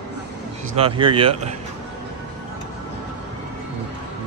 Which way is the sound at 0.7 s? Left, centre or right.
Centre.